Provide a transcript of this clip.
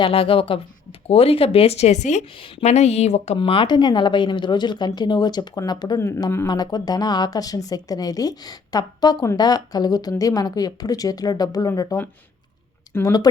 అలాగా ఒక కోరిక బేస్ చేసి మనం ఈ ఒక్క మాటని 48 రోజులు కంటిన్యూగా చెప్పుకున్నప్పుడు మనకు ధన ఆకర్షణ శక్తి అనేది తప్పకుండా కలుగుతుంది. మనకు ఎప్పుడు చేతిలో డబ్బులు ఉండటం, మునుపటి.